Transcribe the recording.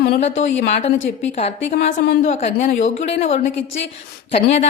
మునులతో ఈ మాటను చెప్పి కార్తీక మాసమందు ఆ కన్యను యోగ్యుడైన వరునికిచ్చి కన్యాదానం.